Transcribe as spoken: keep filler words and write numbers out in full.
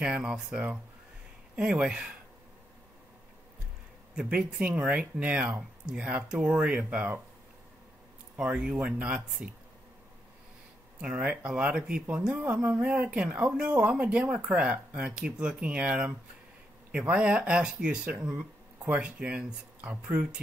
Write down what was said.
Channel. So anyway, the big thing right now you have to worry about, are you a Nazi? All right, a lot of people, no, I'm American. Oh, no, I'm a Democrat. And I keep looking at them. If I ask you certain questions, I'll prove to